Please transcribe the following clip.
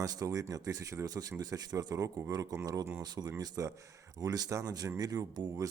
15 липня 1974 року вироком Народного суду міста Гулістана Джемілєв був